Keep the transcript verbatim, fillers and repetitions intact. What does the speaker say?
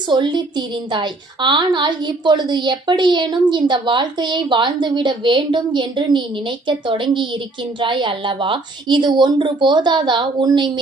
சொல்லித் திரிந்தாய். ஆனால் இப்பொழுது எப்படியேனும் இந்த வாழ்க்கையை வாழ்ந்துவிட வேண்டும் என்று நீ நினைக்கத் தொடங்கி இருக்கின்றாய் அல்லவா? இது ஒன்று போதாதா உன்னை?